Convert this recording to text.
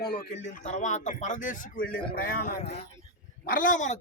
లోకి వెళ్ళిన తర్వాత పరదేశికి వెళ్ళే ప్రయాణాన్ని మరలా మన.